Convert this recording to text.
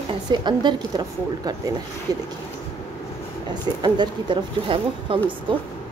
ऐसे अंदर की तरफ फोल्ड कर देना है। ये देखिए ऐसे अंदर की तरफ जो है वो हम इसको।